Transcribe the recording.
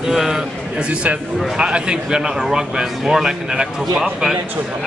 As you said, I think we are not a rock band, more like an electropop, but